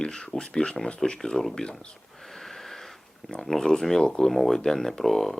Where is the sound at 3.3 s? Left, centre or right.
Centre.